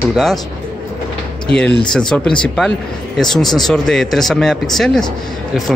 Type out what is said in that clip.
Pulgadas. Y el sensor principal es un sensor de 3 megapíxeles.